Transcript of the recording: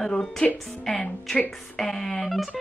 Little tips and tricks and